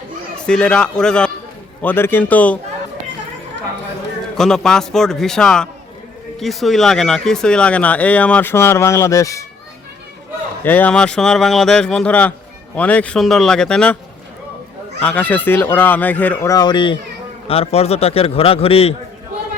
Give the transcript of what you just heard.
চিলেরা উড়ে যা, ওদের কিন্তু কোনো পাসপোর্ট ভিসা কিছুই লাগে না, কিছুই লাগে না। এই আমার সোনার বাংলাদেশ, এই আমার সোনার বাংলাদেশ বন্ধুরা, অনেক সুন্দর লাগে তাই না? আকাশে চিল ওরা, মেঘের ওড়াউড়ি আর পর্যটকের ঘোরাঘুরি।